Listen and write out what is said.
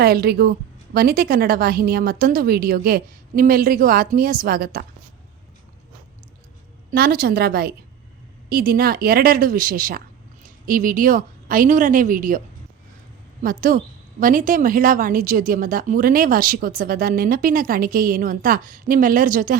ಎಲ್ರಿಗೂ ವನಿತೆ ಕನ್ನಡ ವಾಹಿನಿಯ ಮತ್ತೊಂದು ವಿಡಿಯೋಗೆ ನಿಮ್ಮೆಲ್ರಿಗೂ ಆತ್ಮೀಯ ಸ್ವಾಗತ. ನಾನು ಚಂದ್ರಾಬಾಯಿ. ಈ ದಿನ ಎರಡೆರಡು ವಿಶೇಷ. ಈ ವಿಡಿಯೋ 500ನೇ ವಿಡಿಯೋ ಮತ್ತು ವನಿತೆ ಮಹಿಳಾ ವಾಣಿಜ್ಯೋದ್ಯಮದ ಮೂರನೇ ವಾರ್ಷಿಕೋತ್ಸವದ ನೆನಪಿನ ಕಾಣಿಕೆ ಏನು ಅಂತ ನಿಮ್ಮೆಲ್ಲರ ಜೊತೆ.